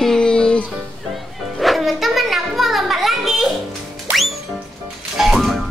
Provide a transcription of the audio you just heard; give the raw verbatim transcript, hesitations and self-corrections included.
Teman-teman, aku mau lompat lagi.